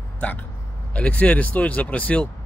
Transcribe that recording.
Так, Алексей Арестович запросил.